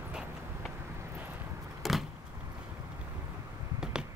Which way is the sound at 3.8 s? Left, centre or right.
Centre.